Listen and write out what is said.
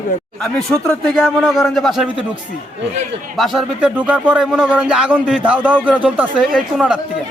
আমি সূত্র থেকে মনে করেন যে বাসার ভিতরে ঢুকছি, বাসার ভিতরে ঢুকার পরে মনে করেন যে আগুন দিয়ে ধাউ ধাউ করে জ্বলতাছে এই কোনাটার থেকে।